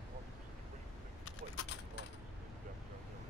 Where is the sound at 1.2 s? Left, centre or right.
Left.